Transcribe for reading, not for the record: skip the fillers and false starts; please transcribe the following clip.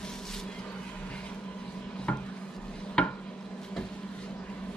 (no speech)